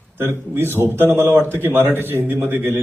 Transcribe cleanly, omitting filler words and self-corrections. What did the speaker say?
तर मी झोपताना मला वाटतं की मराठीची हिंदीमध्ये गेलेली.